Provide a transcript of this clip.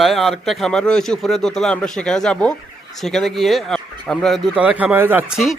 আরেকটা খামার রয়েছে উপরে দোতলা, আমরা সেখানে যাব। সেখানে গিয়ে আমরা দোতলার খামারে যাচ্ছি।